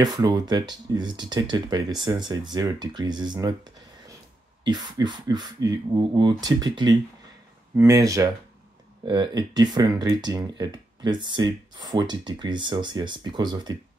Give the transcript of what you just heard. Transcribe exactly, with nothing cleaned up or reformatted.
Airflow that is detected by the sensor at zero degrees is not, if, if, if we will typically measure uh, a different reading at, let's say, forty degrees Celsius because of the